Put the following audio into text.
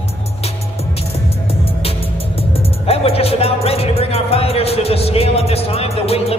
And we're just about ready to bring our fighters to the scale at this time. The weight limit.